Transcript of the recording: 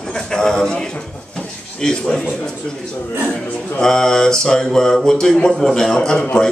It is worth waiting. So we'll do one more now, have a break.